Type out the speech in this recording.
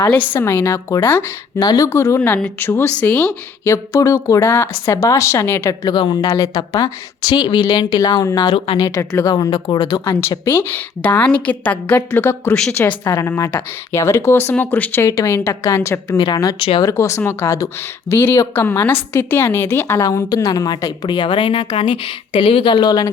ఆలస్యమైనా కూడా నలుగురు నన్ను చూసి ఎప్పుడూ కూడా శభాష్ అనేటట్లుగా ఉండాలి తప్ప ఛీ వీళ్ళేంటిలా ఉన్నారు అనేటట్లుగా ఉండకూడదు అని చెప్పి దానికి తగ్గట్లుగా కృషి చేస్తారనమాట. ఎవరి కోసమో కృషి చేయటం ఏంటక్క అని చెప్పి మీరు అనొచ్చు, ఎవరి కోసమో కాదు, వీరి యొక్క మనస్థితి అనేది అలా ఉంటుందన్నమాట. ఇప్పుడు ఎవరైనా కానీ తెలివిగల్లోలను.